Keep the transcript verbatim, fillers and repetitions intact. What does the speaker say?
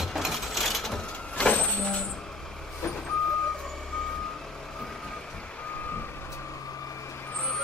(no speech)